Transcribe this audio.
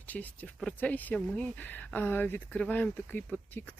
В процесі ми відкриваємо такий потік.